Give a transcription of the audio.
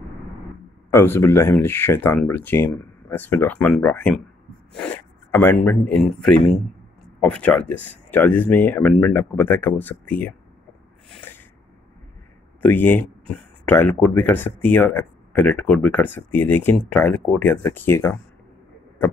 औज़ुबिल्लाहि मिनश्शैतानिर्रजीम, बिस्मिल्लाहिर्रहमानिर्रहीम। Amendment in framing of charges. Charges में amendment आपको पता है कब हो सकती है? तो ये ट्रायल कोर्ट भी कर सकती है और अपीलेट कोर्ट भी कर सकती है, लेकिन ट्रायल कोर्ट याद रखिएगा। तब।